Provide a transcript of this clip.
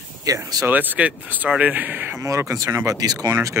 Yeah, so let's get started. I'm a little concerned about these corners because